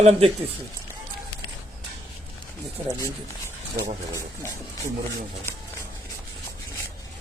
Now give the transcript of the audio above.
আমি দেখতেছি, দেখতে রাখবেন।